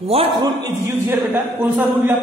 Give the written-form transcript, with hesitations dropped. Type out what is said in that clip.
What rule is used here बेटा? कौन सा रूल?